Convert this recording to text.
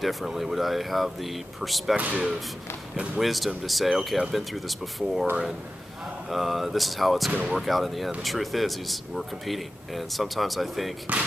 Differently? Would I have the perspective and wisdom to say, okay, I've been through this before, and this is how it's going to work out in the end? The truth is we're competing, and sometimes I think